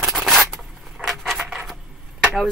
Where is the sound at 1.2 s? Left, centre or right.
Centre.